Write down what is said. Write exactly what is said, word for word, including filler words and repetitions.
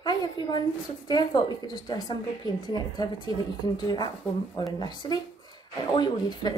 Hi everyone, so today I thought we could just do a simple painting activity that you can do at home or in nursery, and all you will need for it